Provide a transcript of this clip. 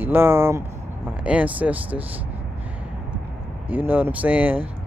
Elam, my ancestors. You know what I'm saying?